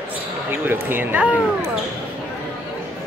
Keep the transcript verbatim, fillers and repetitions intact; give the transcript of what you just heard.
He would have pinned that dude. No.